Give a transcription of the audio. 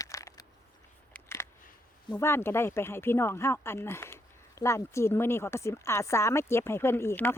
มื้อวานก็ได้ไปให้พี่น้องเฮาอันร้านจีน มื้อนี้ข้อยก็สิอาสามาเก็บให้เพิ่นอีกเนาะ